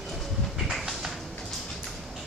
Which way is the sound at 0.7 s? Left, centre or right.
Centre.